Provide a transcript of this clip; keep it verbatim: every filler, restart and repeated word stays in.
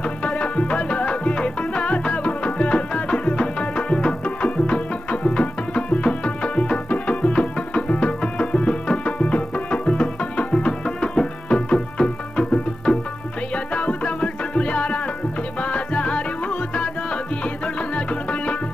سر ولګېد نه دا. ګیدړونه جوړ کړي.